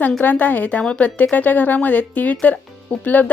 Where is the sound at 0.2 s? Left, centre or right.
Left.